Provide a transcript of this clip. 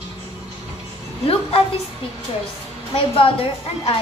Look at these pictures. My brother and I.